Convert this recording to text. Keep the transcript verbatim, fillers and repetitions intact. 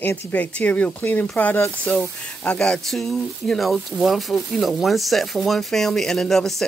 Antibacterial cleaning products. So I got two, you know, one for, you know, one set for one family and another set.